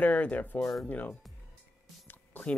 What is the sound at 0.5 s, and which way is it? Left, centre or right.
Speech, centre.